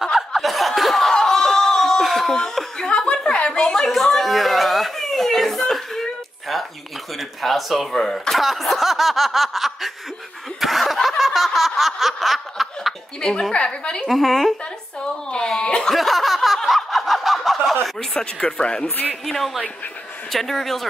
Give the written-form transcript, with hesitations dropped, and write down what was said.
You have one for every. Oh my god, Yeah. Baby! It's so cute. Pat, you included Passover. You made one for everybody? Mm-hmm. That is so gay. We're such good friends. Gender reveals are